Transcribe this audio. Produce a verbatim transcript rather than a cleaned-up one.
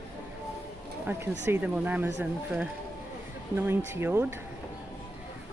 I can see them on Amazon for ninety odd.